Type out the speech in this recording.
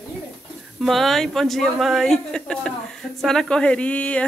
Mãe, bom dia, mãe. Só na correria.